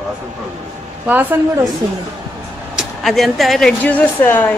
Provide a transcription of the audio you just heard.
వాసన కూడా వస్తుంది. అది అంతా రెడ్ జ్యూసెస్.